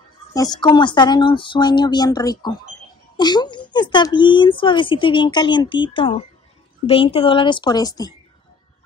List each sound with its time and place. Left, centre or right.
0.3 s speech: centre